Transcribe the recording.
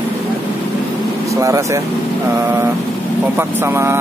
Selaras ya, kompak sama.